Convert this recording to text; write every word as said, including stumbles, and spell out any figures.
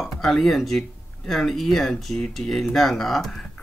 L E N G L E N G T H length က